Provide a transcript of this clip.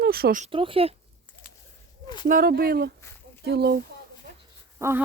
Ну що ж, трохи наробила ділов. Ага.